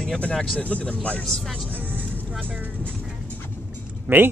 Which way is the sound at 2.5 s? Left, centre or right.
Right.